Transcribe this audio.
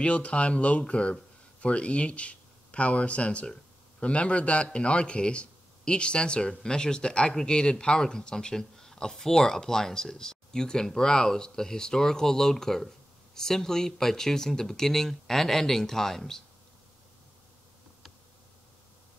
Real-time load curve for each power sensor. Remember that in our case, each sensor measures the aggregated power consumption of 4 appliances. You can browse the historical load curve simply by choosing the beginning and ending times.